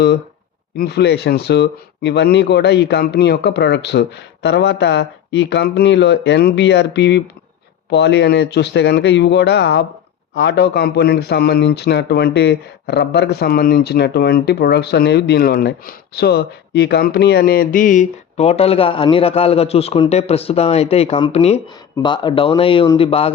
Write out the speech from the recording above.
ఇన్సులేషన్స్ ఇవన్నీ కూడా ఈ కంపెనీ యొక్క ప్రొడక్ట్స్. తర్వాత ఈ కంపెనీలో NBR PV poly అనేది చూస్తే కనుక ఇవి కూడా ఆటో కాంపోనెంట్కి సంబంధించినటువంటి రబ్బర్కి సంబంధించినటువంటి ప్రొడక్ట్స్ అనేవి దీనిలో ఉన్నాయి. సో ఈ కంపెనీ అనేది టోటల్గా అన్ని రకాలుగా చూసుకుంటే ప్రస్తుతం అయితే ఈ కంపెనీ డౌన్ అయ్యి ఉంది బాగా.